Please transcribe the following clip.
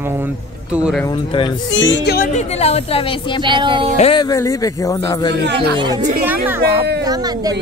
Un tour en un trencito. Sí, yo desde la otra vez siempre he querido. Felipe, ¿qué onda, Felipe?